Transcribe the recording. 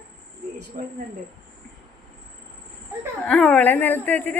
ദേഷ്യം വരുന്നുണ്ട്. അവളെ നിലത്ത് വെച്ചിട്ട്.